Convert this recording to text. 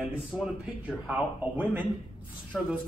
And this is one picture how a woman struggles.